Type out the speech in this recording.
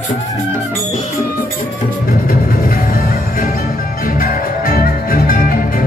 (no speech)